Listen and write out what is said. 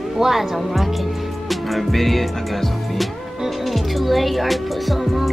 Why is I'm rocking? Alright, better yet, I got something for you. Too late, you already put something on.